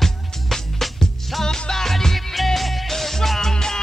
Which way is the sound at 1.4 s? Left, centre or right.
Left.